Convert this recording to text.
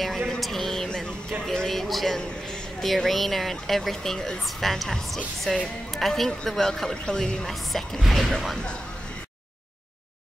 And the team and the village and the arena and everything. It was fantastic. So I think the World Cup would probably be my second favourite one.